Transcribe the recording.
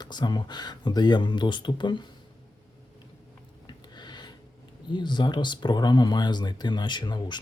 Так само надаємо доступи. І зараз програма має знайти наші навушники.